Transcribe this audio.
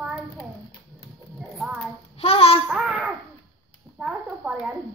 Lion King. Bye. Haha. Ah! That was so funny. I just